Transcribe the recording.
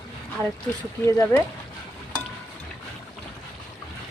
আর একটু শুকিয়ে যাবে।